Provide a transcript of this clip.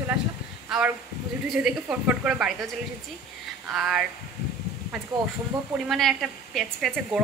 চলে আসলাম, আবার পুজো টুজো দেখে ফটফট করে বাড়িতেও চলে এসেছি। আর আজকে অসম্ভব পরিমাণে একটা প্যাচ প্যাচে গরম।